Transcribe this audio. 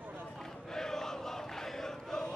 اي والله وحي.